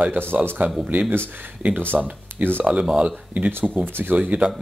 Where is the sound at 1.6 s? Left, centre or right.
Right.